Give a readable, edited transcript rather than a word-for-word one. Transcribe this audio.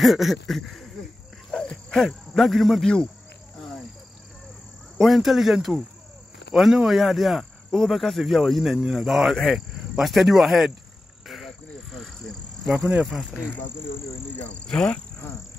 Hey, n'adwene ma bi o. Ɔyɛ intelligent o. Ɔne ɔyɛ adeɛ a wɔbɛka sɛ bi a ɔyi n'ani na ba hey, wa steady wɔ head. Baako no yɛ fast. Saa?